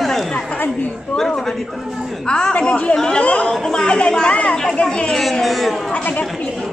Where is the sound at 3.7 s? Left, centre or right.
Left.